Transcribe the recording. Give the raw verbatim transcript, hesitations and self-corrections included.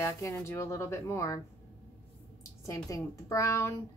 Back in and do a little bit more. Same thing with the brown.